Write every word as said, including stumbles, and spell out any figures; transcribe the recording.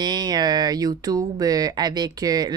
Euh, YouTube euh, avec euh,